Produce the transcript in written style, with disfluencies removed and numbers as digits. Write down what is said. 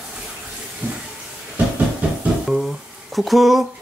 쿠쿠.